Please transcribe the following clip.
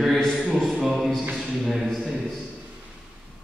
Various schools throughout the eastern United States.